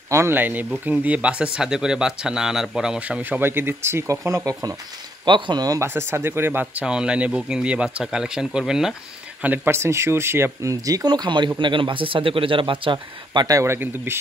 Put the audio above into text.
অনলাইনে বুকিং দিয়ে বাসের ছাদে করে বাচ্চা না আনার পরামর্শ আমি সবাইকে দিচ্ছি। কখনো কখনো কখনো বাসের ছাদে করে বাচ্চা অনলাইনে বুকিং দিয়ে বাচ্চা কালেকশন করবেন না। 100% শিওর, সে যে কোনো খামারি হোক না কেন, বাসের ছাদে করে যারা বাচ্চা পাঠায় ওরা কিন্তু